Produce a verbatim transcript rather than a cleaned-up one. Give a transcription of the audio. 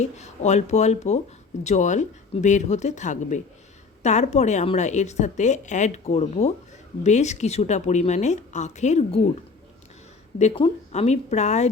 অল্প অল্প জল বের হতে থাকবে। তারপরে আমরা এর সাথে অ্যাড করব বেশ কিছুটা পরিমাণে আখের গুড়। দেখুন, আমি প্রায়।